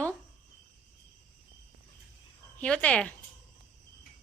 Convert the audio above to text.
หิวแต่